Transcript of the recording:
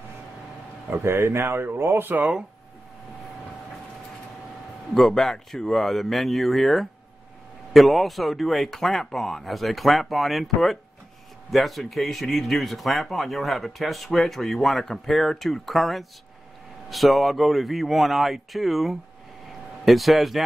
Okay, now it will also go back to the menu here. It'll also do a clamp on. Has a clamp on input. That's in case you need to use a clamp on. You don't have a test switch or you want to compare two currents. So I'll go to V1I2. It says down